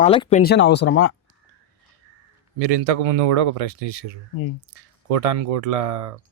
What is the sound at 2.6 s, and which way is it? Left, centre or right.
A man's voice, right.